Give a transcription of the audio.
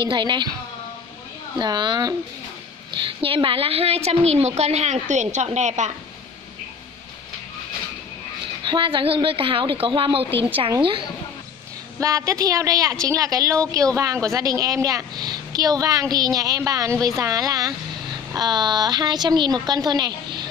Nhìn thấy này. Đó. Nhà em bán là 200.000 một cân, hàng tuyển chọn đẹp ạ. Hoa dáng hương đuôi cá háo thì có hoa màu tím trắng nhá. Và tiếp theo đây ạ, chính là cái lô kiều vàng của gia đình em đây ạ. Kiều vàng thì nhà em bán với giá là 200.000 một cân thôi này.